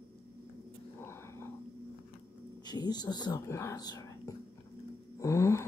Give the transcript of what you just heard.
Jesus of Nazareth.